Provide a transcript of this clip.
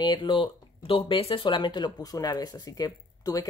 Ponerlo dos veces, solamente lo puse una vez, así que tuve que